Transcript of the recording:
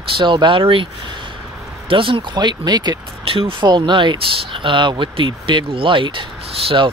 Cell battery doesn't quite make it 2 full nights with the big light, so.